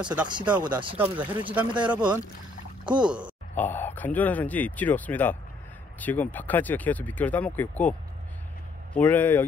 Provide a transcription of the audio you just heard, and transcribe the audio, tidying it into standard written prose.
그래서 낚시도 하고 낚시도 하면서 해루질합니다, 여러분. Good. 아, 간조라서 그런지 입질이 없습니다. 지금 박하지가 계속 미끼를 따먹고 있고, 원래 여기.